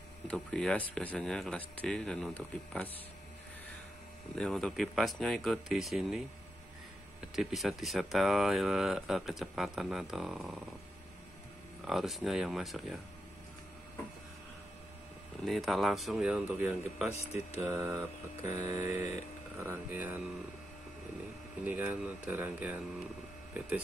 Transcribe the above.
Untuk bias biasanya kelas D, dan untuk kipas. Yang untuk kipasnya ikut di sini, jadi bisa disetel kecepatan atau arusnya yang masuk ya. Ini tak langsung ya, untuk yang kipas tidak pakai rangkaian ini. Ini kan ada rangkaian PT.